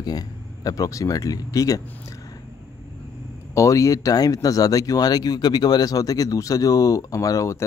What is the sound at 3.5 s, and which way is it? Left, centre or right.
Speech, left.